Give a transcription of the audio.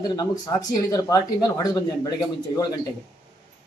ಅಂದರೆ ನಮಗೆ ಸಾಕ್ಷಿ ಹೇಳಿದಾರೆ ಪಾರ್ಟಿ ಮೇಲೆ ಹೊಡೆದು ಬಂದೇನೆ ಬೆಳಗ್ಗೆ ಮುಂಚೆ 7 ಗಂಟೆಗೆ.